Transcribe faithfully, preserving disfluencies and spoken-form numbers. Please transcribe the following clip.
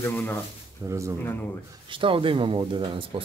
Idemo na, Razumem. na nuli. Šta ovde imamo ovde danas?